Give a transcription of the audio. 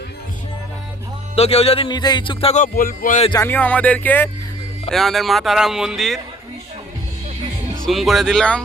তো কেউ যদি নিজে ইচ্ছুক থাকো জানিও আমাদেরকে। আমাদের মা তারা মন্দির জুম করে দিলাম।